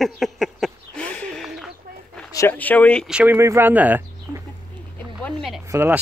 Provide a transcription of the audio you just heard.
Shall we move round there? In 1 minute. For the last.